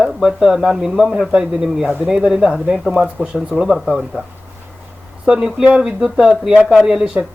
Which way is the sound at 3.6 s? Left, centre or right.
Centre.